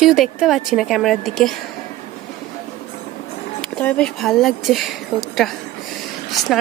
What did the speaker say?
কিছু দেখতে পাচ্ছি না ক্যামেরার দিকে, তবে বেশ ভাল লাগছে রোদটা। স্নান।